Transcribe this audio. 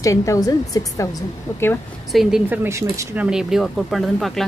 10,000, 6,000. ஓகேவா? ஸோ இந்த இன்ஃபர்மேஷன் வச்சுட்டு நம்ம எப்படி ஒர்க் அவுட் பண்ணுறதுன்னு பார்க்கலாம்.